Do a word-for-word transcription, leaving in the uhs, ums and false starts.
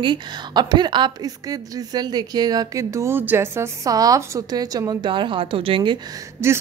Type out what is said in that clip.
और फिर आप इसके रिज़ल्ट देखिएगा कि दूध जैसा साफ़ सुथरे चमकदार हाथ हो जाएंगे। जिस।